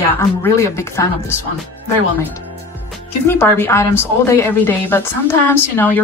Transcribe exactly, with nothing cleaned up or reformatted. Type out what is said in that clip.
Yeah, I'm really a big fan of this one. Very well made. Give me Barbie items all day, every day, but sometimes, you know, you're